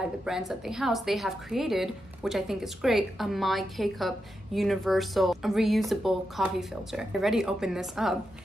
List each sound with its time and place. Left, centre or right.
0.0 s a woman's voice: centre